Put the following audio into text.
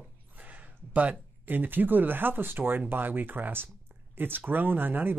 But if you go to the health food store and buy wheatgrass, it's grown on not even